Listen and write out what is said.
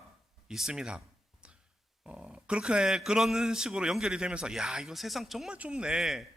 있습니다. 그렇게 그런 식으로 연결이 되면서 야, 이거 세상 정말 좁네.